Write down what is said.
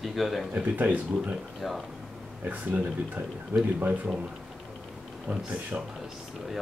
Bigger than Appetite is good, right? Yeah. Excellent appetite. Where do you buy from? One pet shop. Yeah.